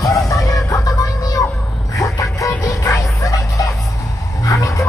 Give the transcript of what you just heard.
ということの意味を深く理解すべきです。ハミク。